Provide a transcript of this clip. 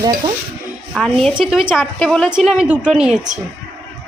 দেখো, আর নিয়েছি, তুই চারটে বলেছিলে, আমি দুটো নিয়েছি।